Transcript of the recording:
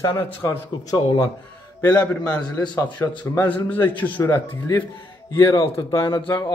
Sənəd çıxarış kupça olan belə bir mənzili satışa çıxır. Mənzilimizdə 2 sürətli lift, yeraltı dayanacaq.